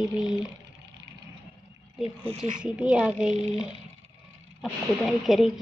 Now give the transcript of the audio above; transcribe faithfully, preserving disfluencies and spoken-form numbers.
देखो जे C B आ गई, अब खुदाई करेगी।